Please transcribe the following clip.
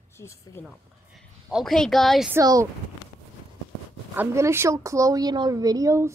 She's freaking out. Okay, guys, so I'm gonna show Chloe in our videos.